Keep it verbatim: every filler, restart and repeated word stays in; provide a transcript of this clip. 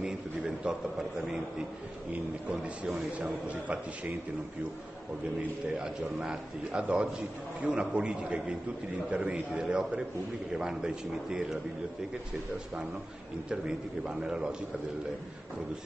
Di ventotto appartamenti in condizioni, diciamo così, fatiscenti, non più ovviamente aggiornati ad oggi, più una politica che in tutti gli interventi delle opere pubbliche che vanno dai cimiteri alla biblioteca eccetera, si fanno interventi che vanno nella logica delle produzioni.